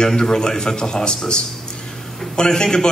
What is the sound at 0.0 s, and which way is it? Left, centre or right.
A man's voice, left.